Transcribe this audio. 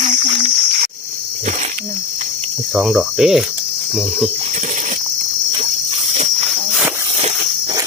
มีสองดอกเด้ หมู่นี้